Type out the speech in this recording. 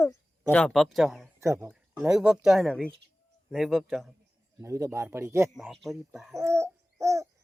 ચા પપ ચા. ચા. નવી પપ ચા, નવી નવી પપ ચા. નવી તો બહાર પડી કે. બાપરી બહાર.